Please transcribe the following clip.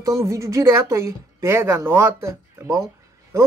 Botando vídeo direto aí. Pega, anota, tá bom? Eu não